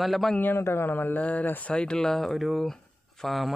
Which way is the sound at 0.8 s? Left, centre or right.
Left.